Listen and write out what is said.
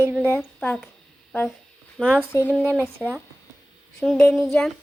Elimde bak. Bak. Mouse elimde mesela. Şimdi deneyeceğim.